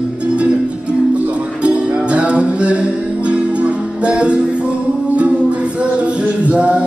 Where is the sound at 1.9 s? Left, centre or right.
Right.